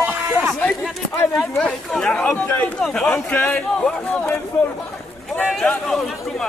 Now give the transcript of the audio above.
Hij ligt weg. Ja, oké. Oké. Wacht, mijn telefoon. Ja, kom maar.